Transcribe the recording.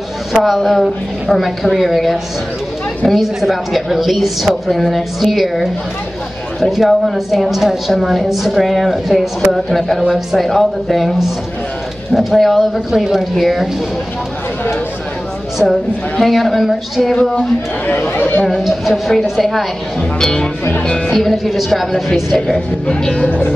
Follow, or my career, I guess. My music's about to get released, hopefully in the next year. But if y'all want to stay in touch, I'm on Instagram and Facebook, and I've got a website, all the things. And I play all over Cleveland here. So hang out at my merch table and feel free to say hi, even if you're just grabbing a free sticker.